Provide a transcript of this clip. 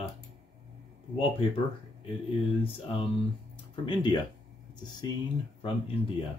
Wallpaper, it is from India. It's a scene from India.